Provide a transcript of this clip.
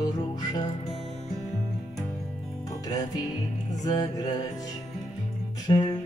Rusza, potrafi zagrać.